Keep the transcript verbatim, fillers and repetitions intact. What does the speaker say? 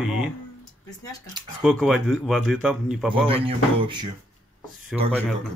И? Вкусняшка? Сколько воды, воды там не попало? Воды не было вообще. Все Так же, понятно.